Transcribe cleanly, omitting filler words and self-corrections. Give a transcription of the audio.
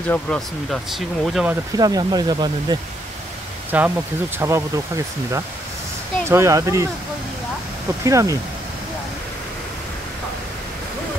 잡으러 왔습니다. 지금 오자마자 피라미 한 마리 잡았는데, 자, 한번 계속 잡아보도록 하겠습니다. 네, 저희 아들이 그 피라미.